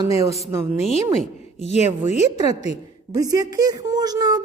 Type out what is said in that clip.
Неосновними є витрати, без яких можна.